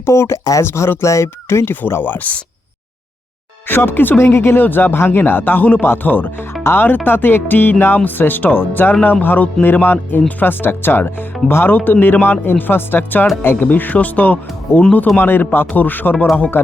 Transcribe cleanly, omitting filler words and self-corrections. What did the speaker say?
Report as Bharat Live 24 hours. সবকিছু ভেঙে গেলেও যা ভাঙে না তা হলো পাথর, আর তাতে একটি নাম শ্রেষ্ঠ, যার নাম ভারত নির্মাণ ইনফ্রাস্ট্রাকচার। ভারত নির্মাণ ইনফ্রাস্ট্রাকচার এক বিশ্বস্ত উন্নত মানের পাথর সরবরাহকারী।